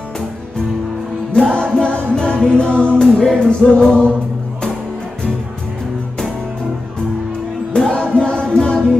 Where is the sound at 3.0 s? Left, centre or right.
Centre.